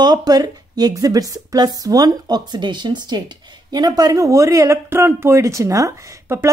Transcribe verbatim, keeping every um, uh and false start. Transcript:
Copper exhibits plus one oxidation state. ஏன்னா பாருங்க, ஒரு எலக்ட்ரான் போயிடுச்சுன்னா இப்போ.